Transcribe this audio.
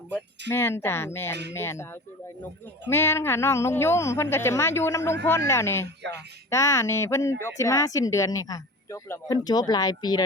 แม่นจ้ะแม่นแม่น สาวชื่อว่านกยูง แม่นค่ะน้องนกยุงเพิ่นก็จะมาอยู่น้ำลุงพลแล้วนี่จ้านี่เพิ่นสิมาสิ้นเดือนนี่ค่ะ จบแล้วบ่ เพิ่นจบหลายปีแล้ว